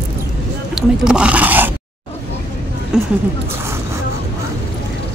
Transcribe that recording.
May dumaan.